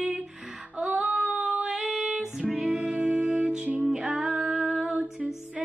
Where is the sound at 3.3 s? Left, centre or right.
Right.